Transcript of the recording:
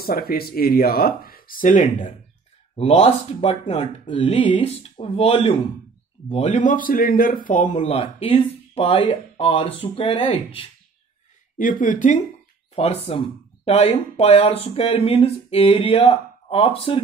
Surface area of cylinder. Last but not least, volume. Volume of cylinder formula is pi r square h. If you think for some time, pi r square means area of circle.